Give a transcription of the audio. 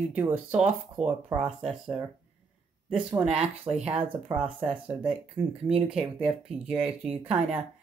You do a Softcore processor. This one actually has a processor that can communicate with the FPGA, so you kind of